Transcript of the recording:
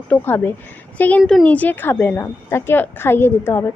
খাবে, সে কিন্তু নিজে খাবে না, তাকে খাইয়ে দিতে হবে।